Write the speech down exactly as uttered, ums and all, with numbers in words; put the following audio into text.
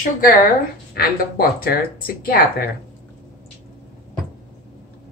Sugar and the butter together.